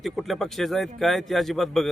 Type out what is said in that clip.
ते कुठल्या पक्षाचे आहेत काय ते अजिबात बघत.